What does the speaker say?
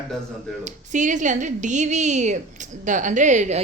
Does ಅಂತ ಹೇಳು. Seriously, ಅಂದರೆ DV ಅಂದರೆ.